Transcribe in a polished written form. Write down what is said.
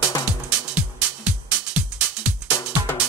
(no speech)